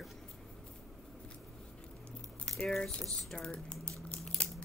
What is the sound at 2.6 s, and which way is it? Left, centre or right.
Speech, centre.